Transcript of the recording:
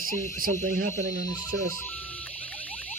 See something happening on his chest.